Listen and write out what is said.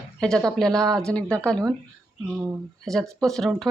ह्याच्यात आपल्याला अजून एकदा कालवून ह्याच्यात पसरवून.